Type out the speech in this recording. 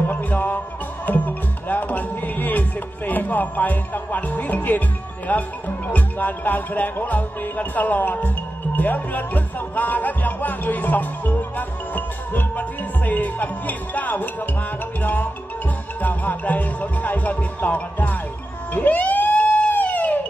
ครับพี่น้อง และวันที่ 24 ก็ไปจังหวัดพิจิตรนี่ครับ งานการแสดงของเรามีกันตลอด เดี๋ยวเดือนพฤษภาครับยังว่างอยู่อีก2 คืนครับ คืนวันที่ 4 กับ 29 พฤษภาครับพี่น้อง เจ้าภาพใดสนใจก็ติดต่อกันได้